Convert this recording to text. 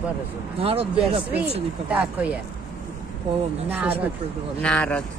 Sporazuma. Narod bira predsednika vlade. Tako je. Po ovome što smo predložili. Narod.